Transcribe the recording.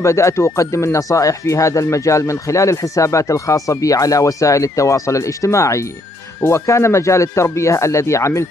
بدأت أقدم النصائح في هذا المجال من خلال الحسابات الخاصة بي على وسائل التواصل الاجتماعي، وكان مجال التربية الذي عملت.